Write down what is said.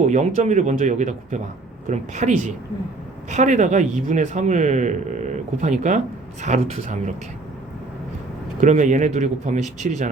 0.1을 먼저 여기다 곱해봐. 그럼 8이지. 8에다가 2분의 3을 곱하니까 4루트 3 이렇게. 그러면 얘네 둘이 곱하면 17이잖아.